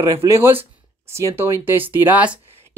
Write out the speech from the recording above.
Reflejos, 120 estiradas.